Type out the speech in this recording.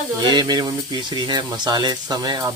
ये मेरी mummy piece रही है मसाले इस समय, आप।